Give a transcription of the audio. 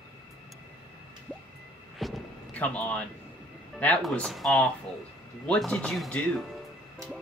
Come on. That was awful. What did you do?